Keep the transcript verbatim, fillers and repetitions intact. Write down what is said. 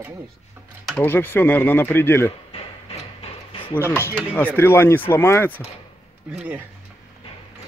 Конечно. А уже все, наверное, на пределе. Слышишь, а стрела не сломается? Не.